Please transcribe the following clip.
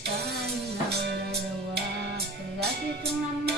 Tayo ng dalawa, palagi kang.